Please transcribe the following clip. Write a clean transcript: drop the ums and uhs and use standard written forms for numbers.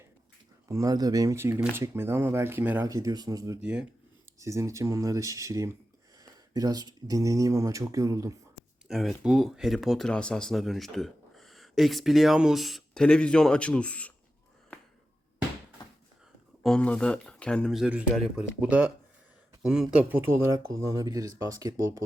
Bunlar da benim hiç ilgimi çekmedi ama belki merak ediyorsunuzdur diye sizin için bunları da şişireyim. Biraz dinleneyim ama çok yoruldum. Evet, bu Harry Potter asasına dönüştü. Expelliarmus, televizyon açılus. Onunla da kendimize rüzgar yaparız. Bunu da pota olarak kullanabiliriz. Basketbol.